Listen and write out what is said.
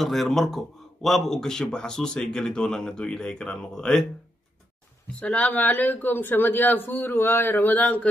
Reer Marko waaba u gashayba, xasuusay geli doonaan hadduu Ilaahay karaan noqdo. Asalaamu calaykum, shamadyaa fuuri waaye Ramadaanka.